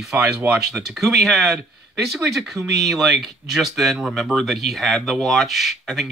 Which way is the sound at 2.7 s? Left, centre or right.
Centre.